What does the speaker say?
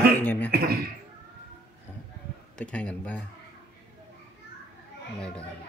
Anh em nhé. Tích 2300. Này là.